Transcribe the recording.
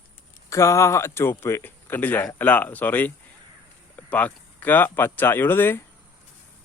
പക്ക ചോപ്പ് കണ്ടില്ലേ? അല്ല സോറി, പക്ക പച്ച. എവിടത്?